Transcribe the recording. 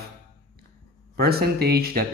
Percentage that